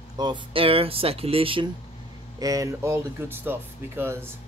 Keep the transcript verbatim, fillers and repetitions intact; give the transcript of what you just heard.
of air circulation and all the good stuff, because